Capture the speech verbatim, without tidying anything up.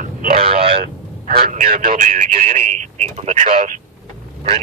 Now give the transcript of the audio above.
Are uh, hurting your ability to get anything from the trust.